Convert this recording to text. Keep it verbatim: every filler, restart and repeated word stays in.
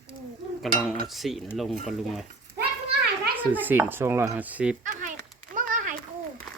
กำลังเอาสีนลงปะลุงเลย ซื้อสีนสองร้อยห้าสิบ เอาให้มึงเอาให้กู